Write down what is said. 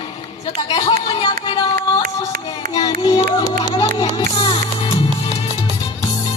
祝大家好运赢快乐，谢谢。赢你哦，大家拢赢啊！